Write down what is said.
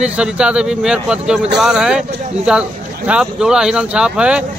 Sarita Devi mayor पद के उम्मीदवार हैं, इनका छाप जोड़ा हिरन छाप है।